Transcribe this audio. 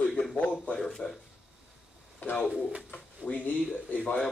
You get a multiplier effect. Now, we need a viable